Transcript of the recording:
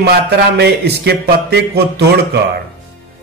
मात्रा में इसके पत्ते को तोड़कर।